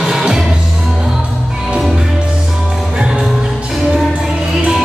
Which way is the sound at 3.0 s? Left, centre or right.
Centre.